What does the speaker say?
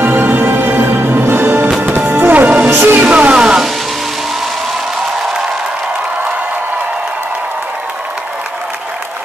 For Chima!